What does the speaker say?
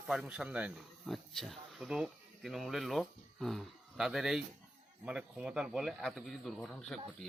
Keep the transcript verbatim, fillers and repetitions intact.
Permission দেয়নি। আচ্ছা। শুধু তৃণমূলের লোক, হ্যাঁ, তাদের এই মানে ক্ষমতার বলে এত কিছু দুর্ঘটনা সে ঘটিয়ে।